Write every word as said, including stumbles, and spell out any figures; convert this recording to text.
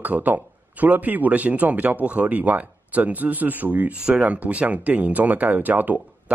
可动。除了屁股的形状比较不合理外，整只是属于虽然不像电影中的盖尔加朵，但。